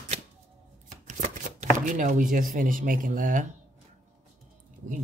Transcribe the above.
You know we just finished making love. We